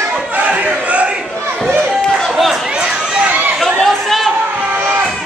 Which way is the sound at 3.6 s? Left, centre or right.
Centre.